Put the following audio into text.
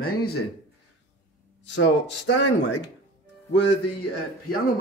Amazing. So Steinweg were the piano